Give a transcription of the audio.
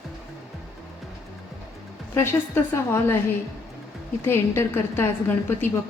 प्रशस्त असा हॉल आहे. इथे एंटर करताच गणपती बाप्पा.